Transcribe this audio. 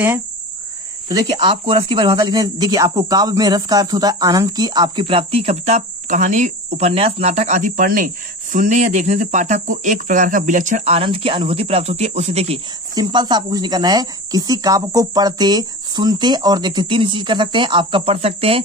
हैं। तो देखिए आपको रस की परिभाषा लिखने, देखिए आपको काव्य में रस का अर्थ होता है आनंद की आपकी प्राप्ति। कविता, कहानी, उपन्यास, नाटक आदि पढ़ने, सुनने या देखने से पाठक को एक प्रकार का विलक्षण आनंद की अनुभूति प्राप्त होती है। उसे देखिए सिंपल सा आपको कुछ नहीं करना है, किसी काव्य को पढ़ते, सुनते और देखते, तीन चीज कर सकते हैं। आपका पढ़ सकते हैं।